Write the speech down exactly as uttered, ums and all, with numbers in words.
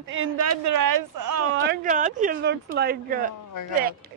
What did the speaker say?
In that dress, oh my God, he looks like uh, Oh my God.